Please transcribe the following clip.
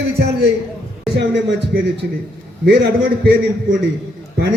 విచారణ చేయి. దేశంలో మంచి పేరు వచ్చింది. మీరు అటువంటి పేరు నిలుపుకోండి. పని.